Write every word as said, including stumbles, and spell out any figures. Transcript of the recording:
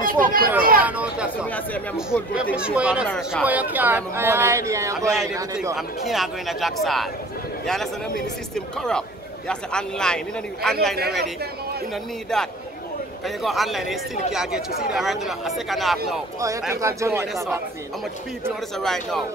Fuck corrupt. So me I say, me I'm a good, good thing show you America. Show your card, I money, I D and I I everything. I can't go in a Jackson. You understand what I mean? The system corrupt. You have to online. You don't need online already. You don't need that. Because you go online and you still can't get you. See that right now, a second half now. Oh, you think I Jamaica vaccine? How much people on this right now?